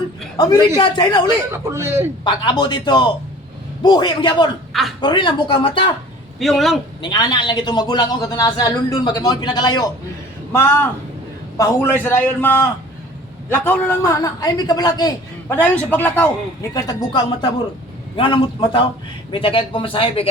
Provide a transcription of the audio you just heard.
Amerika, China uli. Pag abot dito, buhi man gyapon. Ah, pero di lang buka mata. Piyong lang. Ning anak lang ito magulang ko kato nasa London magay mao pinakalayo. Ma, pahulay sa dayon ma. Lakaw na lang ma, na ay mi kabalaki. Padayon sa paglakaw. Ni kay tagbuka ang mata bur. Nga na mata. May tagay pamasahe.